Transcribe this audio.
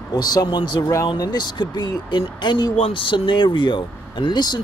or someone's around, and this could be in any one scenario. And listen.